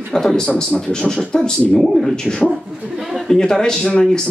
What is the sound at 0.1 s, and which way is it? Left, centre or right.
Speech, centre.